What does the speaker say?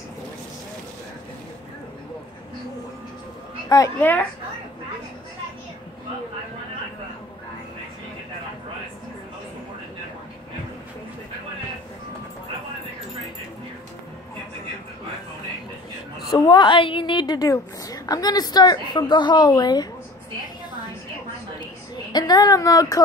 Right there. So what you need to do, I'm going to start from the hallway, and then I'm going to